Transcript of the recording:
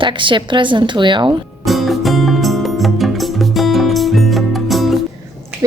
Tak się prezentują.